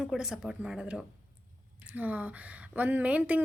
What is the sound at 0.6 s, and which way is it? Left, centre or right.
Speech, right.